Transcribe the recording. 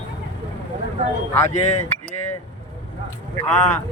આજે જે આ